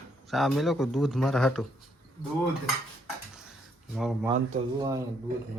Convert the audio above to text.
ચા મેલો કે દૂધ મારા હાટું? દૂધ. મારું માન તો જુઓ, અહીંયા દૂધ.